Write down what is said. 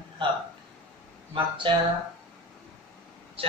हा मागच्या.